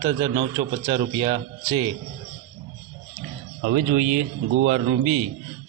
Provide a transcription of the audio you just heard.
7950 રૂપિયા છે. હવે જોઈએ ગુવારનું બી.